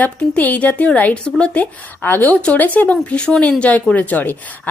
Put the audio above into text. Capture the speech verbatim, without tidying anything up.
কিন্তু এই জাতীয় রাইডসগুলোতে আগেও চড়েছে এবং ভীষণ এনজয় করে চড়ে।